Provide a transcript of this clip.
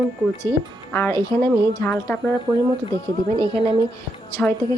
কুচি। আর এখানে আমি ঝালটা আপনারা পরিমাণ মতো দেখে দিবেন। এখানে আমি 6 থেকে